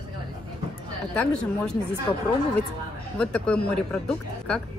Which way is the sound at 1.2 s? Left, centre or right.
Centre.